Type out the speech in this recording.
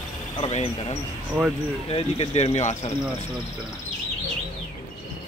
40 درهم. وهادي هادي كدير 110 درهم. 110 درهم.